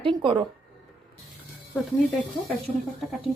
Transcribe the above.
Cutting করো। প্রথমেই দেখো পেছনের পাটটা কাটিং।